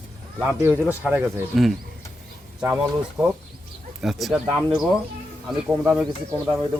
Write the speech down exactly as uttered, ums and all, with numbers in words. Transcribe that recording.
Lumpy হয়েছিল, সারে গেছে এটা। হুম চামল উস্কোপ। আচ্ছা। এটার দাম নেব আমি কম দামে কিছু কম দামে দেবো।